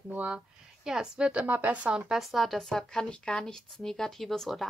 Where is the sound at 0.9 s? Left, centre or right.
Centre.